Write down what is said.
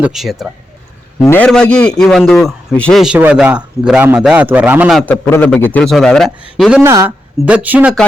ಕ್ಷೇತ್ರ. ನೇರವಾಗಿ ಈ ಒಂದು ವಿಶೇಷವಾದ ಗ್ರಾಮದ ಅಥವಾ ರಾಮನಾಥಪುರದ ಬಗ್ಗೆ ತಿಳಿಸೋದಾದ್ರೆ, ಇದನ್ನ ದಕ್ಷಿಣ.